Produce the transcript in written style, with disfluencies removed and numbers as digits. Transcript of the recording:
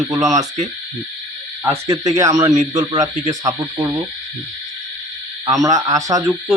করলাম আজকের থেকে আমরা নির্দল প্রার্থীকে সাপোর্ট করব। আমরা আশাযুক্ত।